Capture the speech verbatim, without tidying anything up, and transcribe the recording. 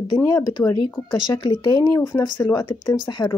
الدنيا بتوريكم كشكل تاني، وفي نفس الوقت بتمسح.